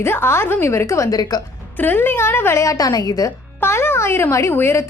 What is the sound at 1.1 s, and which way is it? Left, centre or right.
Speech, left.